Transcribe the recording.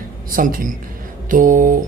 Something. तो।